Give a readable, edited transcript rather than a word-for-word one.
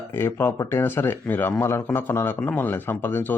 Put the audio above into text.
ఏ property అయినా సరే మీరు అమ్మాలనుకున్నా కొనాలనుకున్నా మనల్ని సంప్రదించవచ్చు.